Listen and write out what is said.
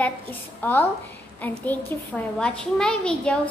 That is all, and thank you for watching my video.